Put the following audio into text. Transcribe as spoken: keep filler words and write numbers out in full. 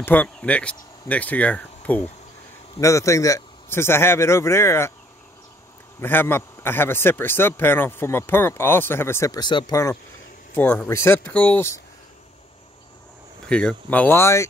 Pump next, next to your pool. Another thing that, since I have it over there, I have my I have a separate sub panel for my pump. I also have a separate sub panel for receptacles. Here you go. My light.